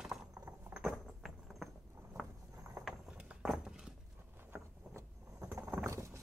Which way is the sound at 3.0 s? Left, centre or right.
Centre.